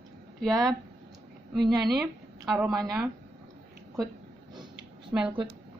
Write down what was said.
Dia mie-nya ini aromanya good, smell good.